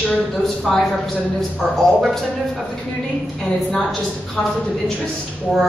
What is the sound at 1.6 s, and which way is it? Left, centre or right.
Speech, centre.